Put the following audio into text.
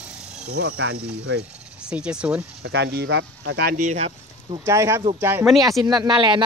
โอ้โหอาการดีเฮ้ย 470 อาการดีครับ อาการดีครับ ถูกใจครับ ถูกใจ มื้อนี้อาจสินาแล